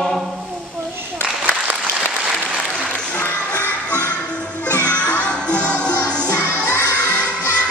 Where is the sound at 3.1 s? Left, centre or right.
Left.